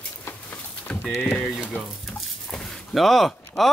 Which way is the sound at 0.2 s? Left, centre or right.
Left.